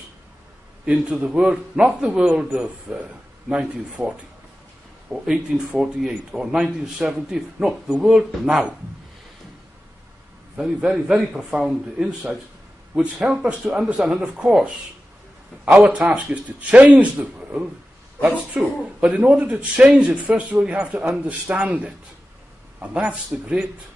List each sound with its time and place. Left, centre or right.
0.8 s a man's voice: centre
5.2 s a man's voice: centre
10.5 s a man's voice: centre